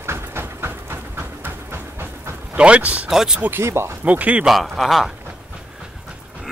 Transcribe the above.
Deutz? Deutz Mokeba. Mokeba, aha.